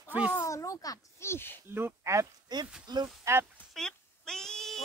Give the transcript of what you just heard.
Fish. Oh, look at fish. Look at it, look at fish.